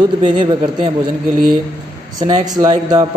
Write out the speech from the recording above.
दूध पे निर्भर करते हैं भोजन के लिए। Snakes like the.